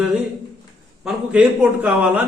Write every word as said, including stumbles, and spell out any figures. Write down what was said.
అది మనకు ఒక ఎయిర్పోర్ట్ కావాలా?